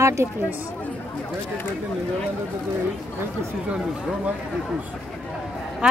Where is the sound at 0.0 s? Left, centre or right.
Right.